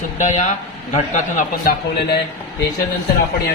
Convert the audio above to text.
सुद्धा या घटकातून आपण दाखवलेलं आहे. त्याच्यानंतर आपण या.